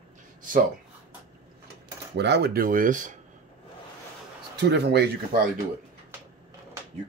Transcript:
So what I would do is, two different ways you can probably do it. You